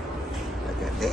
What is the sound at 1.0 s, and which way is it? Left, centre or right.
Vehicle, centre.